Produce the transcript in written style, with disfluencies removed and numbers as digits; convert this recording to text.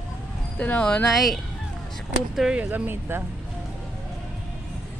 Ito na oh, naay scooter ya gamita.